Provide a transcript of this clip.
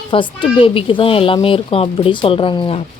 First பேபிக்கு தான் எல்லாமே இருக்கும் அப்படி சொல்கிறாங்க.